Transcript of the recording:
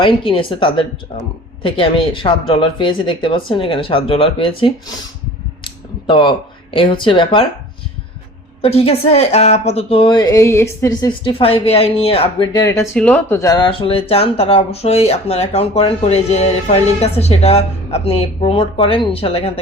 Coin কিনেছে তাদের থেকে আমি $7 পেয়েছি, দেখতে পাচ্ছেন এখানে $7 পেয়েছি। তো এই হচ্ছে ব্যাপার। তো ঠিক আছে, আপাতত এই X365 AI নিয়ে আপগ্রেড এটা ছিল। তো যারা আসলে চান তারা অবশ্যই আপনার অ্যাকাউন্ট করেন, করে যে রেফারেল লিঙ্ক আছে সেটা আপনি প্রমোট করেন, ইনশাল্লাহ এখান থেকে।